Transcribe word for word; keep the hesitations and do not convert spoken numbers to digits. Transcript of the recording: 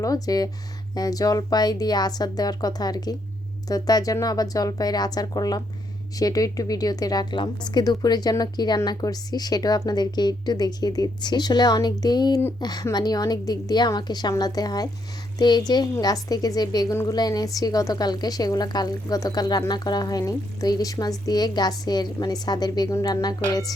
যে জলপাই দিয়ে আচার দেওয়ার কথা আর কি, তো তার জন্য আবার জলপাইয়ের আচার করলাম, সেটাও একটু ভিডিওতে রাখলাম। আজকে দুপুরের জন্য কি রান্না করছি সেটাও আপনাদেরকে একটু দেখিয়ে দিচ্ছি। আসলে অনেক দিন মানে অনেক দিক দিয়ে আমাকে সামলাতে হয়। তো এই যে গাছ থেকে যে বেগুনগুলো এনেছি গতকালকে, সেগুলো কাল গতকাল রান্না করা হয়নি। তো ইলিশ মাছ দিয়ে গাছের মানে ছাদের বেগুন রান্না করেছি।